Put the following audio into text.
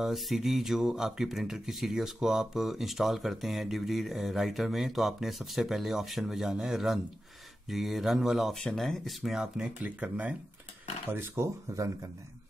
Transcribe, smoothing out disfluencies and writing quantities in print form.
CD जो आपकी printer की सीडी है उसको आप इंस्टॉल करते हैं डीवीडी राइटर में, तो आपने सबसे पहले ऑप्शन में जाना है रन। जो ये रन वाला ऑप्शन है इसमें आपने क्लिक करना है और इसको रन करना है।